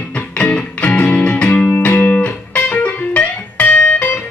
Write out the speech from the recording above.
(no speech)